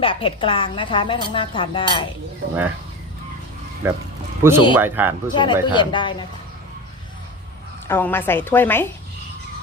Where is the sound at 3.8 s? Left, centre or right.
Centre.